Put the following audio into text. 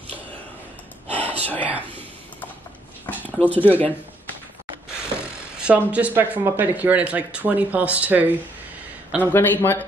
So yeah, a lot to do again. So I'm just back from my pedicure and it's like 20 past 2, and I'm gonna eat my